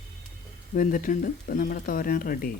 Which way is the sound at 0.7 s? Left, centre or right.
Left.